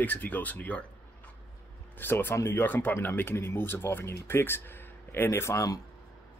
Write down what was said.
Picks if he goes to New York. So if I'm New York, I'm probably not making any moves involving any picks. And if I'm